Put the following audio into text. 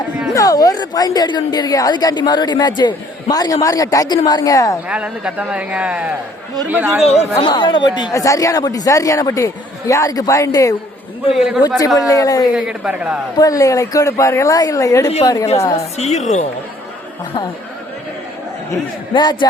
இன்னும் ஒரு பாயிண்ட் எடுக்க வேண்டியிருக்கு. அதுக்காண்டி மறுபடியும் மேட்ச். மாறுங்க மாறுங்க, டக்குன்னு மாறுங்க. மேல இருந்து கத்தாம இருங்க. ஆமா. சரியான போட்டி, சரியான போட்டி, சரியான போட்டி. யாருக்கு பாயிண்ட்? உச்சி பிள்ளைகளை எடுப்பார்களா? பிள்ளைகளை கொடுப்பார்களா இல்லை எடுப்பார்களா? ஜீரோ. மேட்ச்.